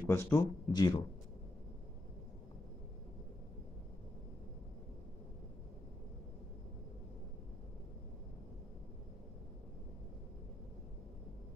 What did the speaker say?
Equals to 0.